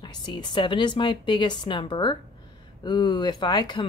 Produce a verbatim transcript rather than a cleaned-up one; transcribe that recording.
I see seven is my biggest number. Ooh, if I